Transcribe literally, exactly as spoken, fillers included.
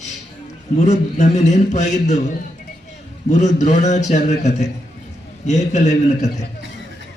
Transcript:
ಗುರು ನಮಗೆ ನೆನಪಾಗಿದ್ದು ಗುರು ದ್ರೋಣಾಚಾರ್ಯರ ಕತೆ, ಏಕಲವ್ಯನ ಕತೆ.